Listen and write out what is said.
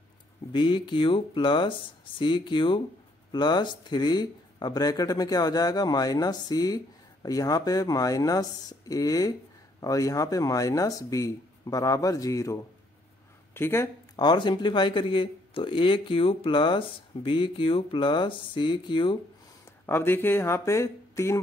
b cube plus c cube plus 3, अब bracket में क्या हो जाएगा माइनस सी, यहाँ पे माइनस ए और यहाँ पे माइनस बी बराबर 0। ठीक है, और सिंप्लीफाई करिए तो a cube plus b cube plus c cube. अब देखिए यहाँ पे 3।